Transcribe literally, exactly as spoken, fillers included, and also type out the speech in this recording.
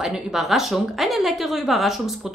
Eine Überraschung, eine leckere Überraschungsprodukt.